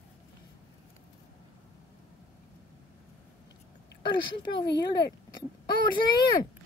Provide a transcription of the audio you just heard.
Oh, there's something over here that... Oh, it's an ant!